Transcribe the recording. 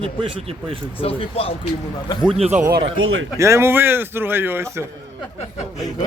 Пишуть і пишуть. Коли. Палку йому надо. Будні Завгара, коли? Я йому вистругаю ось.